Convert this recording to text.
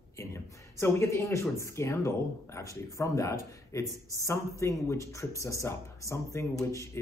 In him. So we get the English word scandal, actually, from that. It's something which trips us up, something which